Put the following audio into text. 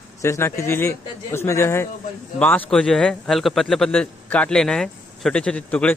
शेषनाग की झिल्ली, उसमें जो है बांस को जो है हल्का पतले पतले काट लेना है, छोटे छोटे टुकड़े।